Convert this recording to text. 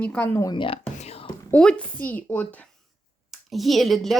Економія. Оці от гелі для